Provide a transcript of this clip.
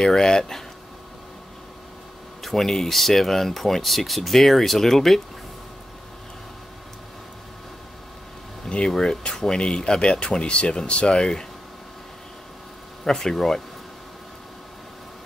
At 27.6. It varies a little bit. And here we're at 20, about 27, so roughly right.